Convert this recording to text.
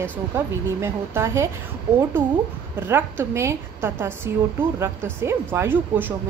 गैसों का विनिमय होता है। O2 रक्त में तथा CO2 रक्त से वायु कोशों में।